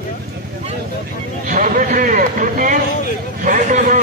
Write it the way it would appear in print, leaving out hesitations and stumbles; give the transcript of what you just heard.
ସର୍ଭିସରେ 25।